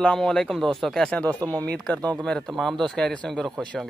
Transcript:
अस्सलामुअलैकुम दोस्तों, कैसे हैं दोस्तों? मैं उम्मीद करता हूँ कि मेरे तमाम दोस्त खैरियत से होंगे और खुश होंगे।